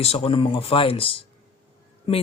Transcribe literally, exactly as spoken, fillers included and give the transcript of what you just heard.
Ako ng mga files. May